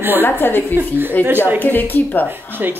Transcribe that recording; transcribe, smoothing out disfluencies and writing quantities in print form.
Bon, là, t'es avec les filles. Et puis, alors, quelle équipe? Je suis avec